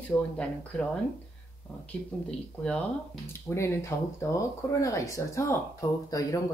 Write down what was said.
들어온다는 그런 기쁨도 있고요. 올해는 더욱더 코로나가 있어서 더욱더 이런